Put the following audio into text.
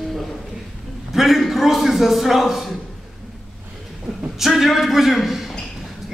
Блин, кроссы засрал все. Что делать будем?